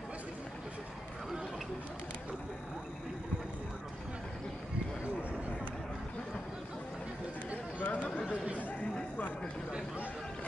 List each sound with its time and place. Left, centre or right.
7.8 s chatter: left